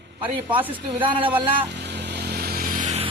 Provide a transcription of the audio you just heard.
మరి ఫాసిస్టు విధానాల వల్ల.